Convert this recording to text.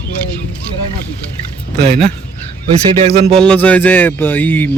তাই না? ওই সাইডে একজন বললো যে ওই যে।